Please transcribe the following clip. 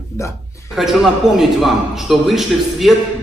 Да. Хочу напомнить вам, что вышли в свет.